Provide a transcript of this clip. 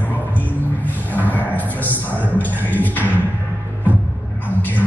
Walked in and where I first started my creative journey. Uncanny.